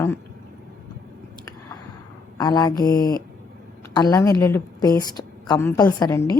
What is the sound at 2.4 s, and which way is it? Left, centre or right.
A woman's voice, centre.